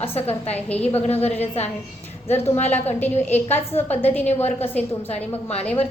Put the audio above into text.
असं करताय हेही बघणं गरजेचं आहे. जर तुम्हाला कंटिन्यू एकाच पद्धतीने वर्क असेल तुमचं आणि मग मानेवर.